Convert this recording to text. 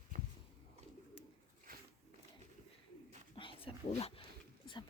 Ой, забула.